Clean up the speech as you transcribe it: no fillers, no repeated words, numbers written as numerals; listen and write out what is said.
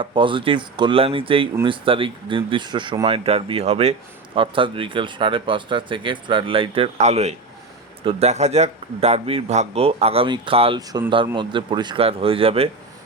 Positive, কল্যাণীতেই 19 তারিখ নির্দিষ্ট সময় ডার্বি হবে, অর্থাৎ বিকেল 5:30 থেকে ফ্লাডলাইটের আলোয়। তো দেখা যাক, ডার্বির ভাগ্য আগামীকাল সন্ধ্যার মধ্যে পরিষ্কার হয়ে যাবে।